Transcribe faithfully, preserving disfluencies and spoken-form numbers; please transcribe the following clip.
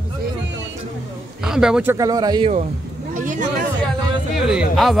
Sí. Ah, hombre, mucho calor ahí, oh. Ahí en la tarde. Ah,